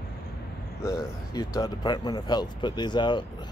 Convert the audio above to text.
The Utah Department of Health put these out.